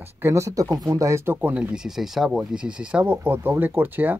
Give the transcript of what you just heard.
Que no se te confunda esto con el 16avo. El 16avo o doble corchea.